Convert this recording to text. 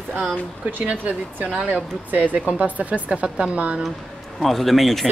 Cucina tradizionale abruzzese con pasta fresca fatta a mano. Oh, so the menu changed.